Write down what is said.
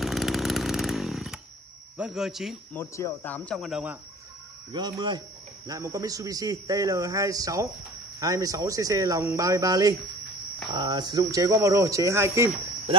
Vâng, G9 1.800.000 đồng ạ. G10 lại một con Mitsubishi TL26 26cc lòng 33 ly. Sử dụng chế Gomoro, chế 2 kim.